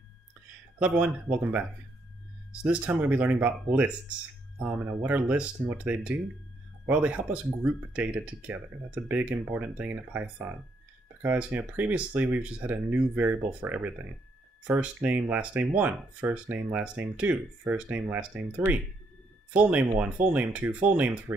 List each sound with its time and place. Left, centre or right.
0.7 s speech: right
11.2 s speech: right
19.7 s speech: right